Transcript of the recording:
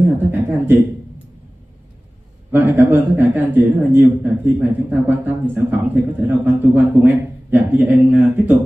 Tất cả các anh chị. Vâng, em cảm ơn tất cả các anh chị rất là nhiều. Khi mà chúng ta quan tâm thì sản phẩm thì có thể là one to one cùng em. Dạ, bây giờ em tiếp tục.